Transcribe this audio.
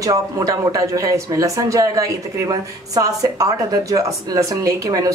Chop मोटा मोटा जो है इसमें लहसुन जाएगा। ये तकरीबन 7 से 8 अदद जो लहसुन लेके मैंने।